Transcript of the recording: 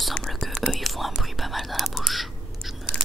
Semble que eux ils font un bruit pas mal dans la bouche. Je me.